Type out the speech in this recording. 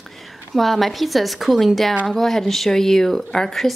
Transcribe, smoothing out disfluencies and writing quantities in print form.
While my pizza is cooling down, I'll go ahead and show you our